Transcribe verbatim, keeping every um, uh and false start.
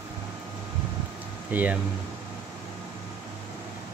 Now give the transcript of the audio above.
Thì um,